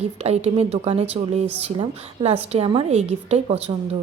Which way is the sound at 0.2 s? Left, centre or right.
Right.